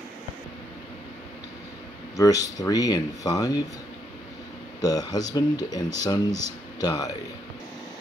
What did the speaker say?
Verse 3 and 5, the husband and sons die.